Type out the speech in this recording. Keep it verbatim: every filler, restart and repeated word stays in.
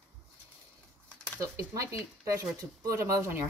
So it might be better to put them out on your